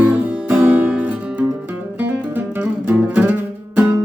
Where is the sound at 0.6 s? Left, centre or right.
Right.